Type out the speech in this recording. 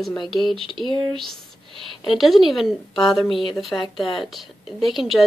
Of my gauged ears. And it doesn't even bother me the fact that they can judge.